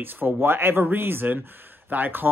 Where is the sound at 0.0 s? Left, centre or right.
Right.